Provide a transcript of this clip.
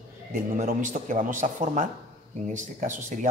Del número mixto que vamos a formar, en este caso sería